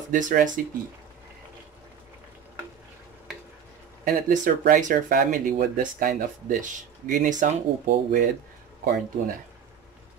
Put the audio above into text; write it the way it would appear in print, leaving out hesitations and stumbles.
This recipe and at least surprise your family with this kind of dish, ginisang upo with corn tuna.